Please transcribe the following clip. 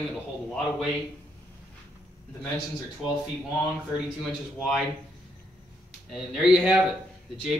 It'll hold a lot of weight. The dimensions are 12 feet long, 32 inches wide. And there you have it, the J.